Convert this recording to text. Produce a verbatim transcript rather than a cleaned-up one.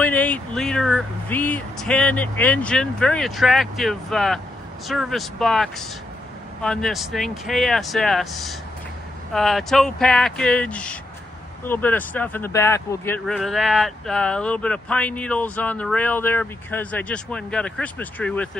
point eight liter V ten engine, very attractive uh, service box on this thing, K S S. Uh, tow package, a little bit of stuff in the back, we'll get rid of that. Uh, a little bit of pine needles on the rail there because I just went and got a Christmas tree with it.